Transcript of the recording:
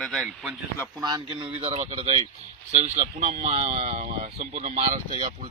जाईल, 25ला पुन्हा आणखीन विदर्भाकडे जाईल, 26ला पुन्हा संपूर्ण महाराष्ट्र या पुढे.